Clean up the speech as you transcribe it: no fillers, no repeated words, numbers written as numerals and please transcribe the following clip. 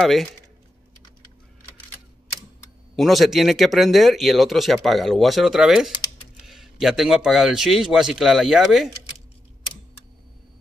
Uno se tiene que prender y el otro se apaga. Lo voy a hacer otra vez. Ya tengo apagado el switch, voy a ciclar la llave.